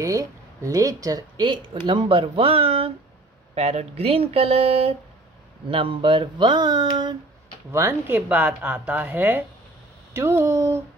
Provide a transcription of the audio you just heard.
Letter A, number 1, parrot green colour, number 1। 1 के बाद आता है 2।